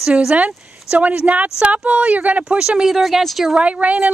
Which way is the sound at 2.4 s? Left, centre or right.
Centre.